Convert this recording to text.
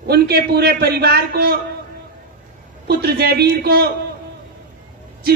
उनके पूरे परिवार को, पुत्र जयवीर को।